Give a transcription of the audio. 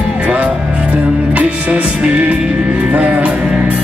Tvář den, když se snívá.